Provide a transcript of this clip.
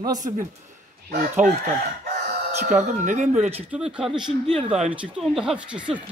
Nasıl bir tavuktan çıkardım? Neden böyle çıktı? Ve kardeşin diğeri de aynı çıktı. Onda hafifçe sırt.